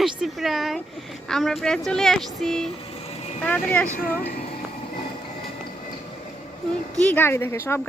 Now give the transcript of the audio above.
আসছি প্রায়, আমরা প্রায় চলে আসছি, তাড়াতাড়ি আসো। কি গাড়ি দেখে সব।